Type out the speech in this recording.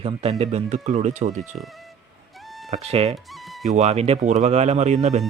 തന്റെ ബന്ധുക്കളോട് ചോദിച്ചു. പക്ഷേ യുവാവിന്റെ പൂർവ്വകാലമറിയുന്ന